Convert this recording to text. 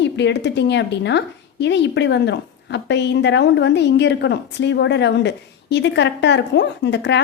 இப்படி எடுத்துட்டீங்க அப்படின்னா இது இப்படி வந்துடும். அப்போ இந்த ரவுண்டு வந்து இங்கே இருக்கணும், ஸ்லீவோட ரவுண்டு. இது கரெக்டாக இருக்கும். இந்த.